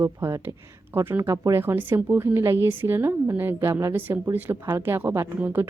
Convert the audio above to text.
ভয়তে। কটন কাপোৰ এখন, চেম্পুখিনি লাগি আছিলে ন, মানে গামলাটো চেম্পু দিছিলোঁ ভালকৈ, আকৌ বাথৰুমত গৈ।